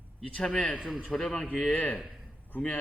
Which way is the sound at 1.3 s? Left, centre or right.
Left.